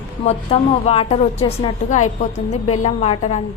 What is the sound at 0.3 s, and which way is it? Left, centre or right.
A woman's voice, left.